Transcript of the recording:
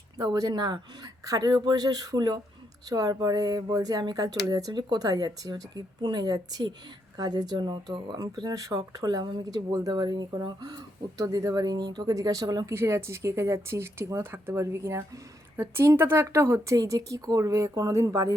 তো বলছে না, খাটের উপর এসে শুলো। শোয়ার পরে বলছে আমি কাল চলে যাচ্ছি। বলছি কোথায় যাচ্ছি? বলছে কি পুনে যাচ্ছি কাজের জন্য। তো আমি প্রচণ্ড শকড হলাম, আমি কিছু বলতে পারিনি, কোনো উত্তর দিতে পারিনি। তোকে জিজ্ঞাসা করলাম কিসে যাচ্ছিস, কে কে যাচ্ছিস, ঠিকমতো থাকতে পারবি কি না। তো চিন্তা তো একটা হচ্ছেই যে কী করবে, কোনো দিন বাড়ির।